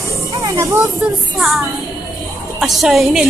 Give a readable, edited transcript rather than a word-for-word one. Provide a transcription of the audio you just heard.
Anne bozdursan. Aşağıya inelim.